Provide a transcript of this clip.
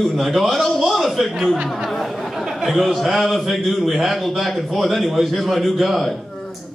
Newton. I go, I don't want a Fig Newton. He goes, have a Fig Newton. We haggled back and forth. Anyways, here's my new guide.